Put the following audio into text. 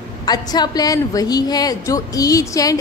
अच्छा प्लान वही है जो ईच एंड